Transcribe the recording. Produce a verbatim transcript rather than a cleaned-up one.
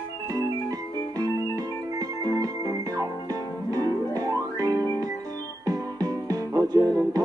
어제는.